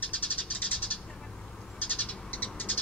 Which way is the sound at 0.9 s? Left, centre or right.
Left.